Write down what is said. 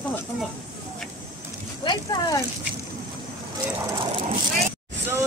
Later. So.